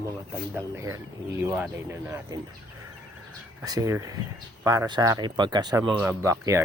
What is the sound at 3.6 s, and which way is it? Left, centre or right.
Speech, centre.